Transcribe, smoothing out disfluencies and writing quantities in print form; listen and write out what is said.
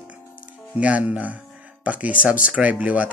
Ngan paki-subscribe liwat.